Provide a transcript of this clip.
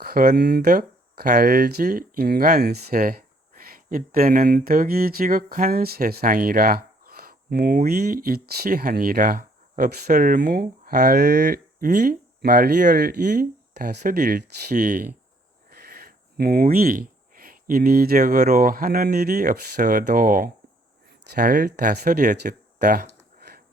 큰덕 갈지 인간세. 이때는 덕이 지극한 세상이라. 무위이치하니라. 업설무 할위 말리얼이 다스릴치. 무위, 인위적으로 하는 일이 없어도 잘 다스려졌다.